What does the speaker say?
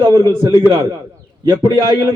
அவர்கள் செல்கிறார்கள். எப்படியாயிலும்.